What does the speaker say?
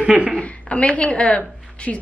I'm making a cheese.